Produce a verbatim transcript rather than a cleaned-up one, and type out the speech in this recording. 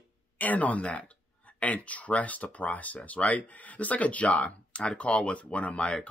in on that and trust the process, right? It's like a job. I had a call with one of my